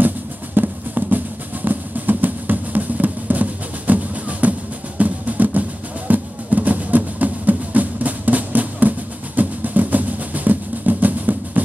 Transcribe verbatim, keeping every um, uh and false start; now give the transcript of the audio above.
(no speech)